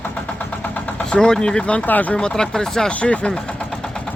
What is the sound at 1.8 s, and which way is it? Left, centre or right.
Speech, left.